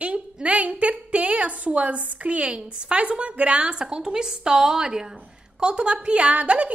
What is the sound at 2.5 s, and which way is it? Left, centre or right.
A woman's voice, right.